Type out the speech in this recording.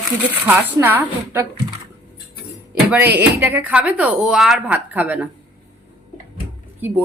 কিছু খাস না টুকটাক। এবারে এইটাকে খাবে তো ও আর ভাত খাবে না। কি।